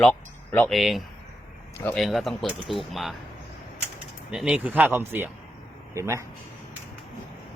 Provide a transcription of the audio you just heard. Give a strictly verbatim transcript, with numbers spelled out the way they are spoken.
ล็อกล็อกเอง ล็อกเองก็ต้องเปิดประตูออกมา เนี่ยนี่คือค่าความเสี่ยง เห็นไหม